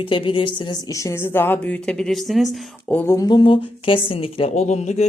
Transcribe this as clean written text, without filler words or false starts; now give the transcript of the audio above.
Büyütebilirsiniz, işinizi daha büyütebilirsiniz. Olumlu mu? Kesinlikle olumlu.